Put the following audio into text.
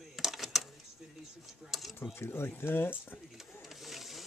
Poke it like that.